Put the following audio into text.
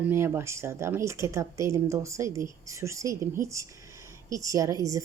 Başladı. Ama ilk etapta elimde olsaydı, sürseydim hiç yara izi.